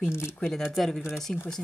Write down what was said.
Quindi quelle da 0,5